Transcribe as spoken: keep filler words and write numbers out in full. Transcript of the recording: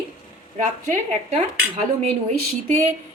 রাত্রের একটা ভালো মেনু এই শীতে।